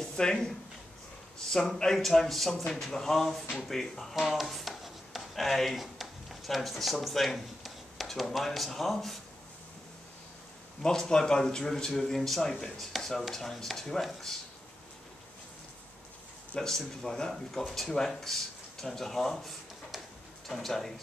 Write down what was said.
Thing, some a times something to the half will be a half a times the something to a minus a half, multiplied by the derivative of the inside bit, so times 2x. Let's simplify that. We've got 2x times a half times a.